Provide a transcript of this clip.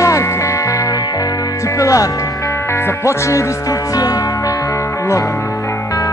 Арка, Ципеларка, započinje destrukcija lobanja.